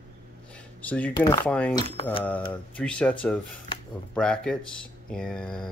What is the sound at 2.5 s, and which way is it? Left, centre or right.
Speech, centre.